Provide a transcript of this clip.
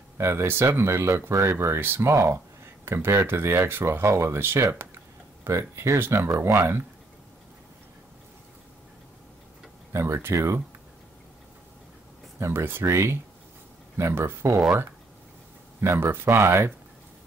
They suddenly look very, very small compared to the actual hull of the ship. But here's number 1, number 2, number 3, number 4, number 5,